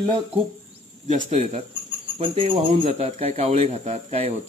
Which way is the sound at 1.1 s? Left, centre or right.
Right.